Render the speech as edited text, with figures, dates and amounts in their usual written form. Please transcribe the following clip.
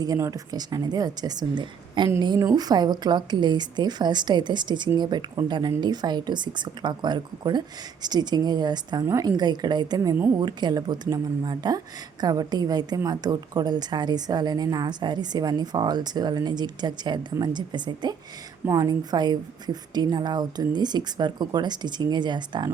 Notification అనేది వచ్చేస్తుంది. And నేను 5 o'clockకి లేస్తే ఫస్ట్ అయితే స్టిచ్చింగే పెట్టుకుంటానండి. 5 to 6 o'clock వరకు కూడా స్టిచ్చింగే చేస్తాను. ఇంకా ఇక్కడైతే మేము ఊరికి వెళ్ళబోతున్నాం అనమాట. కాబట్టి ఇవైతే మా తోటికోడల శారీస్, అలానే నా శారీస్, ఇవన్నీ ఫాల్స్ అలానే జిగ్ జాగ్ చేద్దామని చెప్పేసి అయితే మార్నింగ్ 5:15 అలా అవుతుంది. 6 వరకు కూడా స్టిచ్చింగే చేస్తాను.